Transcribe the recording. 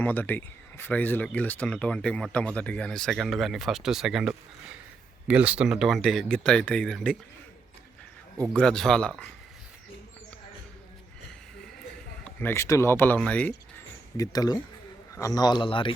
మొదటి ప్రైజులు గెలుస్తున్నటువంటి మొట్టమొదటి కానీ సెకండ్ కానీ ఫస్ట్ సెకండ్ గెలుస్తున్నటువంటి గిత్త అయితే ఇదండి, ఉగ్రజ్వాల. నెక్స్ట్ లోపల ఉన్నాయి గిత్తలు, అన్న వాళ్ళ లారీ.